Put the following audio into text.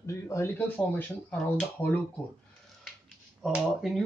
helical formation around a hollow core. In